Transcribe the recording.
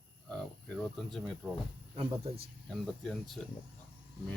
75 മീറ്ററോളം, 55. 85.